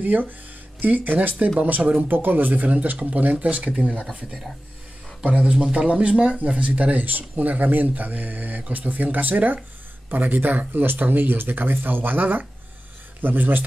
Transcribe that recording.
Vídeo y en este vamos a ver un poco los diferentes componentes que tiene la cafetera. Para desmontar la misma necesitaréis una herramienta de construcción casera para quitar los tornillos de cabeza ovalada. La misma está